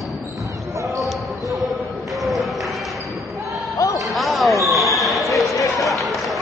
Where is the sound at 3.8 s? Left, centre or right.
Left.